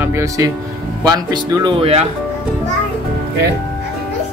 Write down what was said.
Ambil si One Piece dulu ya. Oke.